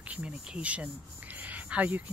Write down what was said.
Communication, how you can